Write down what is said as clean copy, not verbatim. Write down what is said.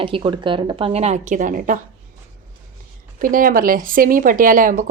ആക്കി കൊടുക്കാറുണ്ട്. അപ്പോൾ അങ്ങനെ ആക്കിയതാണ് കേട്ടോ. പിന്നെ ഞാൻ പറഞ്ഞില്ലേ, സെമി പട്ടിയാല ആകുമ്പോൾ